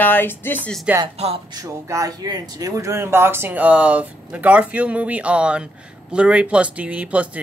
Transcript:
Guys, this is that Paw Patrol guy here, and today we're doing an unboxing of the Garfield movie on Blu-ray plus DVD plus.